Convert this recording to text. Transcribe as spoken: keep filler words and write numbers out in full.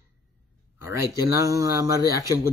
Alright, yan lang uh, ma-reaction ko.